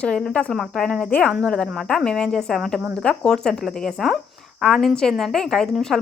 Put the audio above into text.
వెళ్ళుంటే అసలు మాకు ట్రైన్ అనేది అందుండదు అనమాట. మేమేం చేసామంటే ముందుగా కోర్ట్ సెంటర్లో దిగేసాం. ఆ నుంచి ఏంటంటే ఇంకా 5 నిమిషాలు.